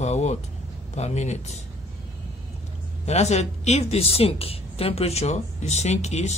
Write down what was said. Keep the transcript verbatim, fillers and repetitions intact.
Per what? Per minute. Then I said if the sink temperature, the sink is.